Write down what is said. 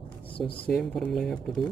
So same formula you have to do.